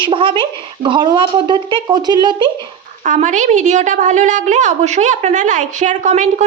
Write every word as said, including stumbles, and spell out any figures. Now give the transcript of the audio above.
ভাবে ঘরোয়া পদ্ধতিতে কচুরলতি। আমার এই ভিডিওটা ভালো লাগলে অবশ্যই আপনারা like, share, comment.